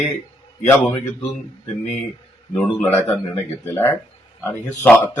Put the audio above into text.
या भूमिकेतून त्यांनी निवडणूक लढायचा निर्णय घेतलेला आहे आणि हे.